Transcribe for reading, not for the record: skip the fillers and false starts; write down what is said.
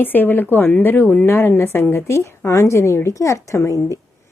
సేవలకు అందరూ ఉన్నారన్న సంగతి ఆంజనేయుడికి అర్థమైంది.